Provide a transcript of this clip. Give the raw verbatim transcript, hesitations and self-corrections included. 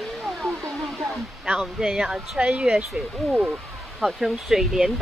然后我们现在要穿越水雾，号称水帘洞。